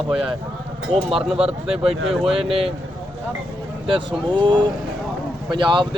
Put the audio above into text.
ہویا ہے۔ اوہ مرن ورت تے بیٹھے ہوئے نیں تے سموہ پنجاب دے۔